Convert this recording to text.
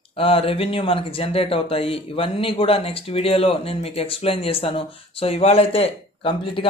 Revenue మనకి generate అవుతాయి, ఇవన్నీ కూడా నెక్స్ట్ వీడియోలో నేను మీకు ఎక్స్ప్లెయిన్ చేస్తాను. సో ఇవాళైతే కంప్లీట్గా.